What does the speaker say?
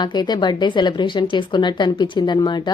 నాకైతే birthday celebration చేసుకున్నట్టు అనిపించింది అనమాట.